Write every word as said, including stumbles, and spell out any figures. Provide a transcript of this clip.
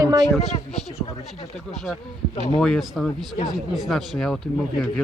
Wróci, oczywiście powróci, dlatego że moje stanowisko jest jednoznaczne. Ja o tym mówiłem.